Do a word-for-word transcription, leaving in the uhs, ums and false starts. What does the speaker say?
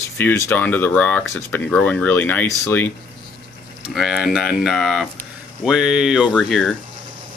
Fused onto the rocks. It's been growing really nicely. And then uh, way over here,